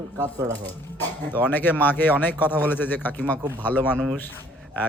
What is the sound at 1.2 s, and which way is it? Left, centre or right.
A man's voice, centre.